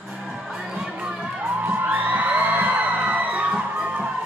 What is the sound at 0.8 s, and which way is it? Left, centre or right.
Crowd, centre.